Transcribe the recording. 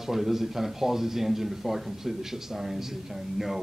What it does, it kind of pauses the engine before it completely shuts down, so you kind of know